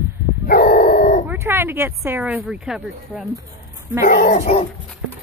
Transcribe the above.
We're trying to get Sarah recovered from mange.